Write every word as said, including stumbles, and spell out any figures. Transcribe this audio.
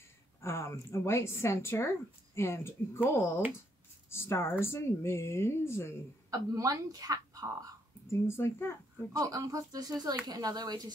Um, a white center and gold stars and moons and A one cat paw. Things like that. Oh, and plus this is like another way to